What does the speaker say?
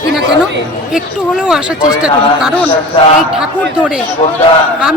না কেন একটু হলেও আসার চেষ্টা করি, কারণ এই ঠাকুর ধরে আমি।